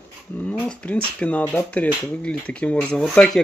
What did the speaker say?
Ну, в принципе, на адаптере это выглядит таким образом. Вот так я